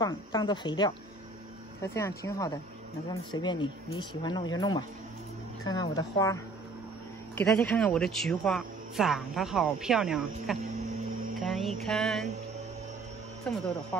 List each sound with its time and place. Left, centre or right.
0.0 s speech: centre
13.5 s speech: centre